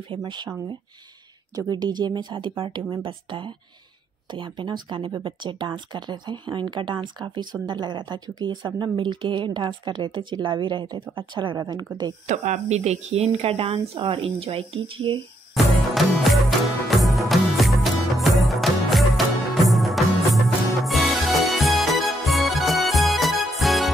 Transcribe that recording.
Famous song है जो कि डीजे में शादी पार्टियों में बजता है। तो यहाँ पे ना उस गाने पे बच्चे डांस कर रहे थे और इनका डांस काफ़ी सुंदर लग रहा था क्योंकि ये सब ना मिल के डांस कर रहे थे, चिल्ला भी रहे थे, तो अच्छा लग रहा था इनको देख। तो आप भी देखिए इनका डांस और इन्जॉय कीजिए।